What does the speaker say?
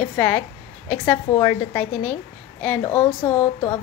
Effect except for the tightening, and also to